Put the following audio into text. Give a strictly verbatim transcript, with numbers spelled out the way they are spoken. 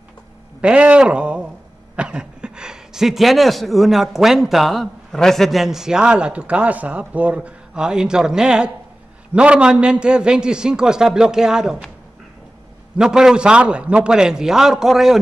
Pero si tienes una cuenta residencial a tu casa por uh, internet, normalmente veinticinco está bloqueado. No puede usarle, no puede enviar correo.